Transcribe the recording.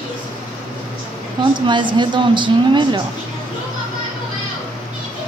Quanto mais redondinho, melhor.